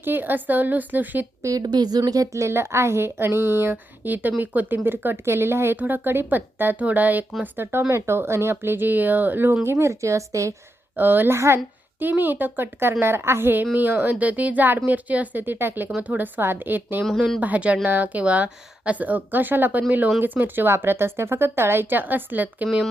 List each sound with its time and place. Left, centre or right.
0.0 s speech: right
1.4 s a woman's voice: right
2.4 s speech: right
5.7 s speech: right
9.9 s speech: right
10.9 s speech: right
11.3 s speech: right
11.9 s speech: right